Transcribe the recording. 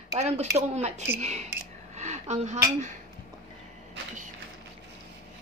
Parang gusto kong umatsi. Anghang.